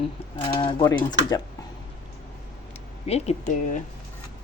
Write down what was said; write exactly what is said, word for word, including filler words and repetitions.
Uh, goreng sekejap. Okey, kita.